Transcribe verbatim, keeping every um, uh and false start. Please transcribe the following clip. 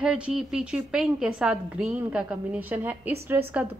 जी पीची pink के साथ green का कॉम्बिनेशन है। इस ड्रेस का।